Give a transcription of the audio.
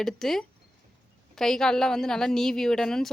எடுத்து கை காலெலாம் வந்து நல்லா நீவி விடணும்னு.